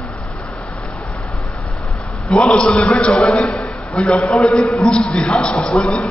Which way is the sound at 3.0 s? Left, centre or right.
Centre.